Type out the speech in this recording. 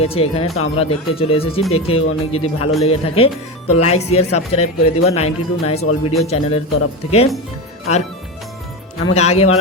গেছে এখানে, তো আমরা দেখতে চলে এসেছি। দেখে অনেক যদি ভালো লেগে থাকে তো like, share, subscribe করে দিবা 92 nice all video চ্যানেলের তরফ থেকে। আর আমাকে আগে।